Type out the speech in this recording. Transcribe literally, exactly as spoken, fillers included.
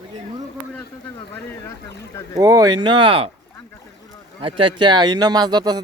ও ইন্ন, আচ্ছা আচ্ছা, ইন্ন মাছ ধরতেছে।